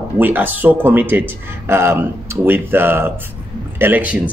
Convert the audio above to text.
We are so committed with elections.